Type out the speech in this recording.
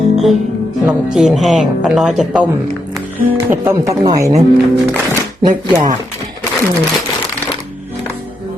ขนมจีนแห้งป้าน้อยจะต้มสักหน่อยนึง นึกอยาก